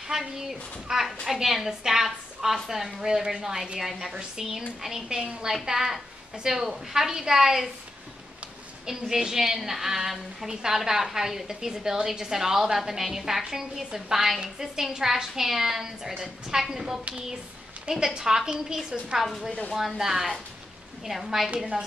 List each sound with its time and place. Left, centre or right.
0.1 s a woman's voice: centre
8.8 s a woman's voice: centre